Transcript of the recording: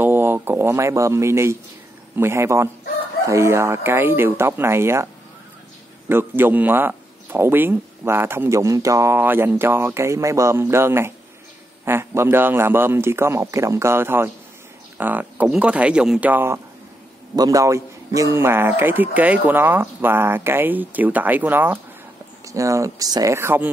Của máy bơm mini 12V thì cái điều tốc này á được dùng á, phổ biến và thông dụng dành cho cái máy bơm đơn này ha. Bơm đơn là bơm chỉ có một cái động cơ thôi, cũng có thể dùng cho bơm đôi, nhưng mà cái thiết kế của nó và cái chịu tải của nó sẽ không.